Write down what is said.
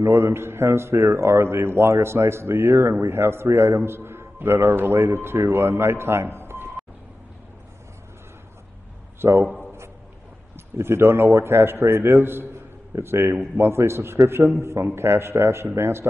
Northern Hemisphere are the longest nights of the year, and we have three items that are related to nighttime. So, if you don't know what CashTrade is, it's a monthly subscription from cash-advance.